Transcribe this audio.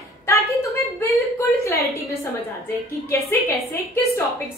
ताकि तुम्हें बिल्कुल क्लैरिटी में समझ आ जाए कि कैसे कैसे किस टॉपिक।